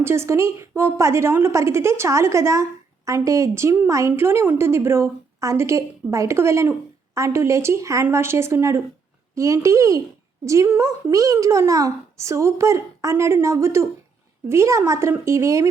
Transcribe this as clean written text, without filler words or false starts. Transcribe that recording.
చూసుకుని ఓ 10 రౌండ్లు పరిగెత్తితే చాలు కదా. అంటే జిమ్ మా ఇంట్లోనే ఉంటుంది బ్రో, అందుకే బయటకు వెళ్ళను అంటూ లేచి హ్యాండ్ వాష్ చేసుకున్నాడు. ఏంటి జిమ్ మీ ఇంట్లోనా? సూపర్ అన్నాడు నవ్వుతూ. వీరా మాత్రం ఇవేమి.